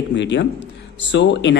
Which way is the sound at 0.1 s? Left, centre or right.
Left.